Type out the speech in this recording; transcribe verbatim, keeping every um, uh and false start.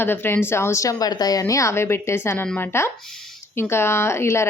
కదా ఫ్రెండ్స్, అవసరం పడతాయని అవే పెట్టేశాను అనమాట. ఇంకా ఇలా.